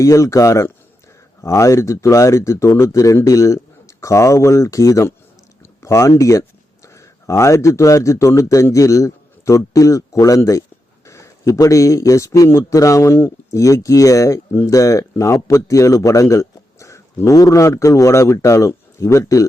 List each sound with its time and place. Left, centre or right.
0.0 s a man's voice: left